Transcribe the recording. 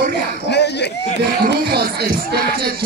The group was expected.